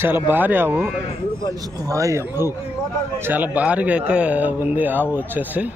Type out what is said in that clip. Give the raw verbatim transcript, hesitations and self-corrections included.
చాలా భారీ ఆవు, చాలా భారీగా అయితే ఉంది ఆవు వచ్చేసి.